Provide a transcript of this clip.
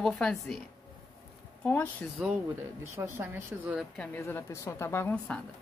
Vou fazer com a tesoura, deixa eu achar minha tesoura, porque a mesa da pessoa tá bagunçada.